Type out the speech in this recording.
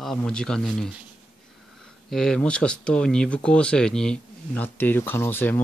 あ、もう時間ねえね。もしかすると2部構成になっている可能性も。